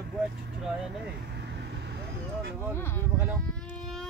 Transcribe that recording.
باید کرایه نه. بیا بغلم.